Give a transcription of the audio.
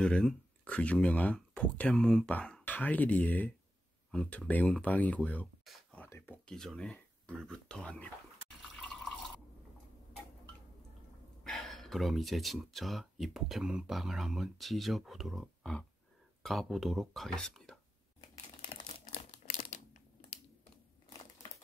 오늘은 그 유명한 포켓몬 빵 하이리의 아무튼 매운 빵이고요. 네, 먹기 전에 물부터 한 입. 그럼 이제 진짜 이 포켓몬 빵을 한번 까보도록 하겠습니다.